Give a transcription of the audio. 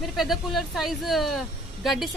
మీరు పెద్ద cooler size గడ్డి.